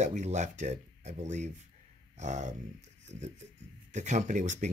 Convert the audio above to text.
That we left it, I believe the company was being